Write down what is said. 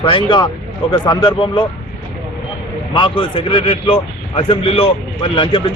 స్వయంగా ఒక సందర్భంలో మాకు సెక్రటరియట్లో, అసెంబ్లీలో మరి లంచ్.